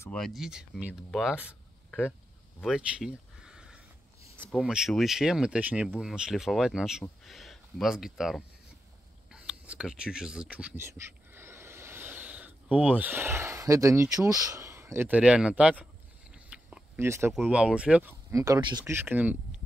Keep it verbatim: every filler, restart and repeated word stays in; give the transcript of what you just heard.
Сводить мидбас к вэ че. С помощью вэ че мы, точнее, будем нашлифовать нашу бас-гитару. Скажи, что за чушь несешь? Вот. Это не чушь, это реально так. Есть такой вау-эффект. Мы, короче, с Кришкиным.